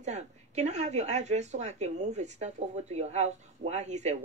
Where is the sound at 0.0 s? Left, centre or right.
Right.